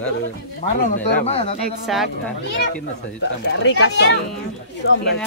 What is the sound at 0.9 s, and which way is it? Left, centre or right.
Speech, left.